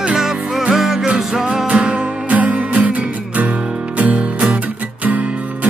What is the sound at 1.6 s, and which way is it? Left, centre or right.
Music, right.